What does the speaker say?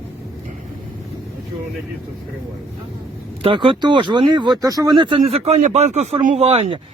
А чого вони лица скривають? Так отож, вони, то що вони це незаконне банкоформування.